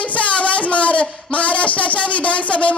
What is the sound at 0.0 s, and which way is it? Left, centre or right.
A woman's voice, left.